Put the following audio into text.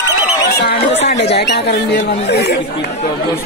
सांड्याच्या आहे का करून.